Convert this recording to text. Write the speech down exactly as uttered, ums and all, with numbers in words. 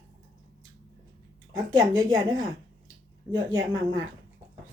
ผักแก้มเยอะแยะด้วยค่ะ เยอะแยะมากๆ